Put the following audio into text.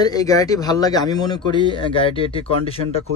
এই গাড়িটি ভালো লাগে, আমি মনে করি গাড়িটি এটি কন্ডিশনটা খুব।